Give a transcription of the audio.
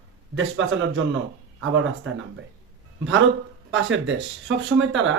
দেশ বাঁচানোর জন্য আবার রাস্তায় নামবে। ভারত পাশের দেশ, সবসময় তারা।